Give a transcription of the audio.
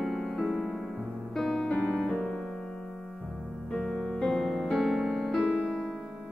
(no speech)